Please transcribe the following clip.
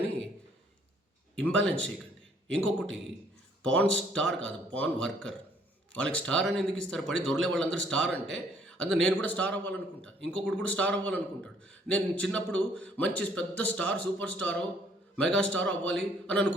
Imbalance చేయకండి. ఇంకొకటి, pan star కాదు, పాన్ వర్కర్. వాళ్ళకి స్టార్ అని ఎందుకు ఇస్తారు? పడి దొరలే వాళ్ళందరూ స్టార్ అంటే అందరూ నేను కూడా స్టార్ అవ్వాలనుకుంటా, ఇంకొకటి కూడా స్టార్ అవ్వాలనుకుంటాడు. నేను చిన్నప్పుడు మంచి పెద్ద star, super స్టారో mega star అవ్వాలి అని అనుకున్నాను.